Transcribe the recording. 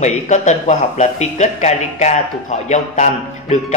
Mỹ có tên khoa học là Ficus carica thuộc họ dâu tằm, được trồng.